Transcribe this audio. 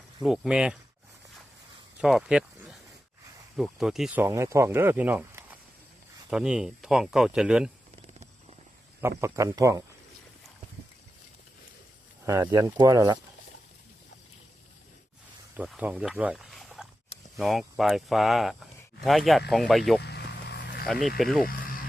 ลูกแม่ ช่อเพชร ลูกตัวที่สองในท้องเด้อพี่น้อง ตอนนี้ท้องเก้าเจริญ รับประกันท้อง5 เดือนกว่าแล้วล่ะ ตรวจท้องเรียบร้อย น้องปลายฟ้าทายาทของใบหยก อันนี้เป็นลูก